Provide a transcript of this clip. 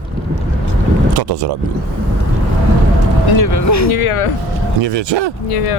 Kto to zrobił? Nie wiem. Nie wiemy. Nie wiecie? Nie wiemy.